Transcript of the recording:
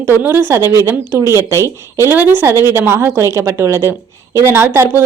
90% துல்லியத்தை 70% குறைக்கப்பட்டுள்ளது. இதனால் தற்போது.